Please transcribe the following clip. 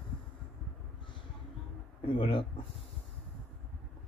Et voilà.